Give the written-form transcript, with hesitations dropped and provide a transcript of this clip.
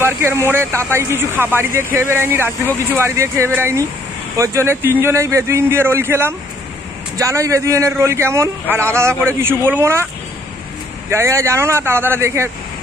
পার্কের মোড়ে তাতাই কিছু বাড়ি দিয়ে খেয়ে বেড়ায়নি, রাজদীপও কিছু বাড়ি দিয়ে খেয়ে বেড়ায়নি, ওর জন্য তিনজনেই বেদুইন দিয়ে রোল খেলাম। জানোই বেদুইনের রোল কেমন, আর আলাদা করে কিছু বলবো না, যারা যারা জানো না তারা তারা দেখে।